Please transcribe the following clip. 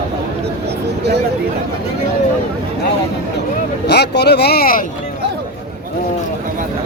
হ্যাঁ করে ভাই।